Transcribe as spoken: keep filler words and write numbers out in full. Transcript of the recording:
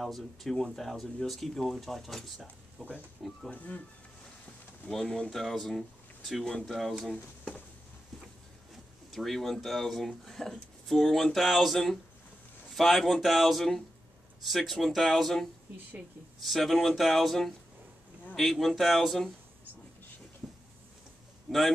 Thousand, two one thousand. You just keep going until I tell you to stop. Okay? Go ahead. One one thousand, two one thousand, three one thousand, four one thousand, five one thousand, six one thousand, He's shaky. seven one thousand, Yeah. eight one thousand, It's like a shaky. nine.